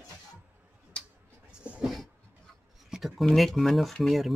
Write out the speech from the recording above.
Ek kom net min of meer.